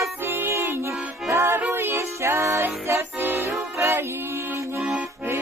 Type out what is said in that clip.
Осінні, дарує щастя всій Україні.